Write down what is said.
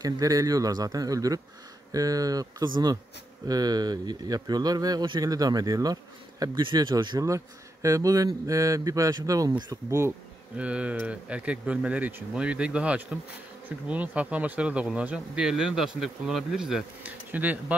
Kendileri eliyorlar zaten, öldürüp kızını yapıyorlar ve o şekilde devam ediyorlar. Hep güçlüye çalışıyorlar. Bugün bir paylaşımda bulmuştuk bu erkek bölmeleri için. Bunu bir delik daha açtım. Çünkü bunun farklı amaçlara da kullanacağım. Diğerlerini de aslında kullanabiliriz de. Şimdi.